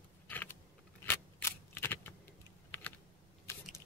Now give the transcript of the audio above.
(no speech)